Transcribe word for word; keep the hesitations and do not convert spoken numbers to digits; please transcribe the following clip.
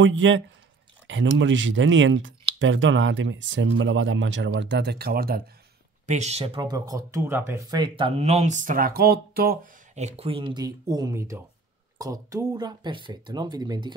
Moglie e non mi dicite niente, perdonatemi se me lo vado a mangiare. Guardate qua, guardate, pesce proprio cottura perfetta, non stracotto e quindi umido. Cottura perfetta, non vi dimenticate.